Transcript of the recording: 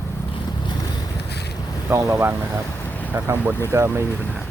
ต้องระวังนะครับ ถ้าข้างบนนี้ก็ไม่มีปัญหา